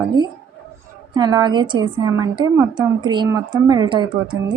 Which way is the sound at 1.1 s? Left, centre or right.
Centre.